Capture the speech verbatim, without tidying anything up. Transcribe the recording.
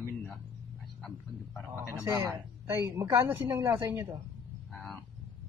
Amin na. As para Oh, kasi, pakinabangan. tay, magkano sinangla sa inyo to? Ah,